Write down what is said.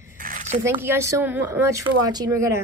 So thank you guys so much for watching. We're gonna